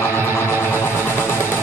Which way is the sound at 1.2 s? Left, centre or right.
Left.